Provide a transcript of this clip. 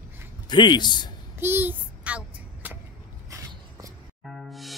Peace. Peace out.